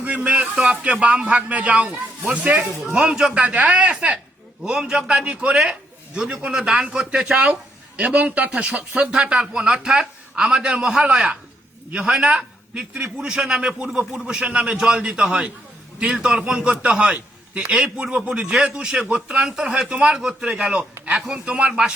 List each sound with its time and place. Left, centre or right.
0.0 s speech: right
2.8 s a man's voice: centre
3.4 s speech: right
4.6 s a man's voice: centre
21.3 s speech: centre
21.7 s a man's voice: centre